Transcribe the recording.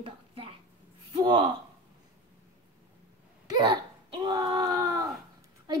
About that. 4. I